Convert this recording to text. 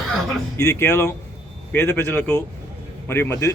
ఇది కేవలం పేద ప్రజలకు మరియు మధ్య.